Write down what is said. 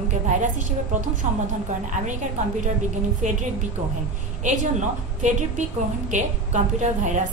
Virus হিসেবে প্রথম সম্বোধন করেন আমেরিকার কম্পিউটার বিজ্ঞানী ফ্রেডরিক বি কোহেন। এই জন্য ফ্রেডরিক বি কোহেনকে কম্পিউটার ভাইরাস।